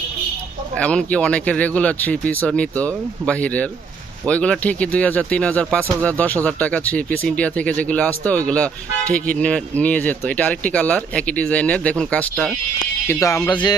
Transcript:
এমনকি অনেকের regular three পিসও নিত বাহিরের, ওইগুলো ঠিকই 2000, 3000, 5000, 10,000 টাকা থ্রি পিস ইন্ডিয়া থেকে যেগুলো আসতো ওইগুলো ঠিকই নিয়ে যেত। এটা আরেকটি কালার, একই ডিজাইনের, দেখুন কাজটা। কিন্তু আমরা যে